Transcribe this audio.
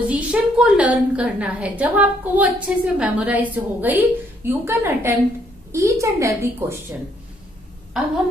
Position को learn करना है। जब आपको वो अच्छे से मेमोराइज हो गई, you can attempt each and every question. अब हम